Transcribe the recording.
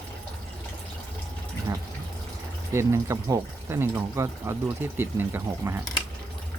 นะครับ เด่น1กับ6ถ้า1กับ6ก็เอาดูที่ติด1กับ6นะฮะ